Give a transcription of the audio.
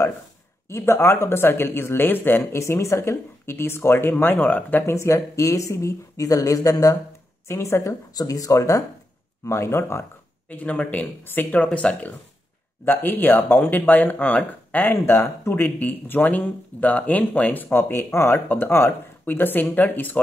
Arc. If the arc of the circle is less than a semicircle, it is called a minor arc. That means here ACB, these are less than the semicircle, so this is called the minor arc. Page number 10, sector of a circle. The area bounded by an arc and the two radii joining the endpoints of a arc of the arc with the center is called